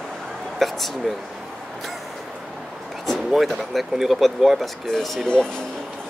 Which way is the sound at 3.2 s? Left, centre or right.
Centre.